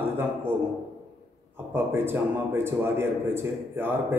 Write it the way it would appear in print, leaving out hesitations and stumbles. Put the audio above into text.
அதுதான் போகும். அப்பா பேச்சு, அம்மா பேச்சு, வாத்தியார் பேச்சு, யார் பேச்சு.